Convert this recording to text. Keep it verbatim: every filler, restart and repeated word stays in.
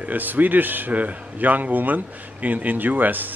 A Swedish uh, young woman in, in U S.